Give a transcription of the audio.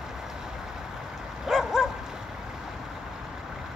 (no speech)